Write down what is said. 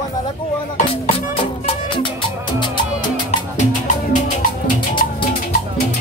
La cubana.